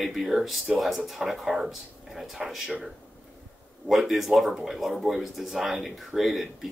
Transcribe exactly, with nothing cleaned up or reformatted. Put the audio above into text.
Beer still has a ton of carbs and a ton of sugar. What is Loverboy? Loverboy was designed and created